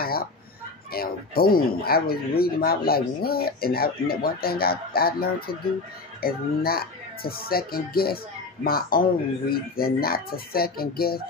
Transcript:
And boom, I was reading. I was like, what? And one thing I learned to do is not to second guess my own readings and not to second guess.